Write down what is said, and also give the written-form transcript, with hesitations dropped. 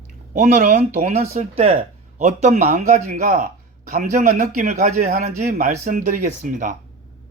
오늘은 돈을 쓸 때 어떤 마음가짐과 감정과 느낌을 가져야 하는지 말씀드리겠습니다.